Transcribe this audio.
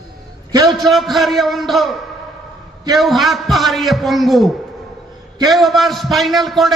কেউ চোখ হারিয়ে অন্ধ, কেউ হাত পা হারিয়ে পঙ্গু, কেউ আবার স্পাইনাল কর্ডে।